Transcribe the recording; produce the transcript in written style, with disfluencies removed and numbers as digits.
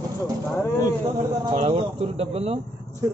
పడగొడుతురు డబ్బులు.